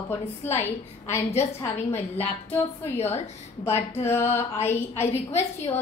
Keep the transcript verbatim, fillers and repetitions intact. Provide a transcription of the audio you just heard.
On a slide. I am just having my laptop for you all, but uh, I, I request you all.